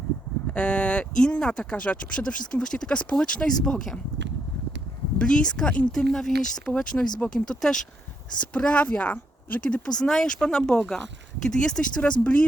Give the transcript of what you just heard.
Inna taka rzecz, przede wszystkim właśnie taka społeczność z Bogiem. Bliska, intymna więź, społeczność z Bogiem, to też sprawia, że kiedy poznajesz Pana Boga, kiedy jesteś coraz bliżej